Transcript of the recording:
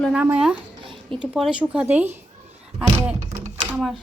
নামায়া একটু পরে শুকা দেই, আগে আমার।